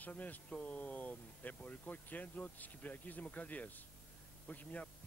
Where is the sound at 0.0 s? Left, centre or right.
Left.